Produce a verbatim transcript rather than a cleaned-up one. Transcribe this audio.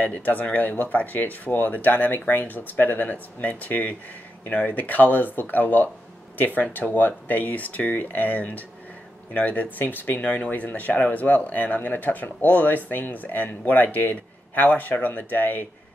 It doesn't really look like G H four. The dynamic range looks better than it's meant to. You know, the colors look a lot different to what they're used to, and you know, there seems to be no noise in the shadow as well. And I'm gonna touch on all of those things and what I did, how I shot on the day,